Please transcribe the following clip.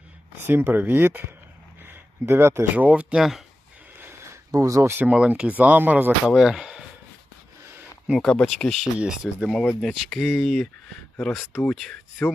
Всім привіт! 9 жовтня. Був зовсім маленький заморозок, але, ну, кабачки ще є. Ось де молоднячки ростуть. В цьому